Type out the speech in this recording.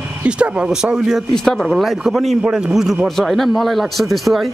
स्टाफहरूको सहुलियत, स्टाफहरूको लाइफको पनि इम्पोर्टेन्स बुझ्नुपर्छ होइन, मलाई लाग्छ त्यस्तो है।